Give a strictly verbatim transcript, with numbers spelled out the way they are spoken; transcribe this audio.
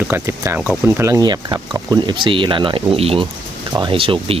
ทุกการติดตามขอบคุณพลังเงียบครับ ขอบคุณ FC ลาหน่อยอุ้งอิง ขอให้โชคดี